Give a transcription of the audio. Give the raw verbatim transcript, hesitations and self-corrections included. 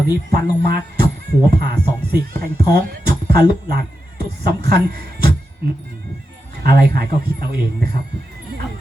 นี้ฟันลงมาหัวผ่าสองสี่แทงท้องทะลุหลังจุดสำคัญ อืม อะไรหายก็คิดเอาเองนะครับ